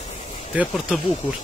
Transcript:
Tepër të bukur.